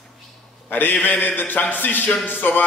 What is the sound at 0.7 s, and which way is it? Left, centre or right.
A man's voice, left.